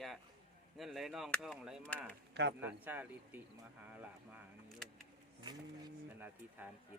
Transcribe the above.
เงินไหลน่องท่องไหลมา ครับผม นะชาลิติมหาลาภมหานิยม อืม เป็นอธิษฐานจิต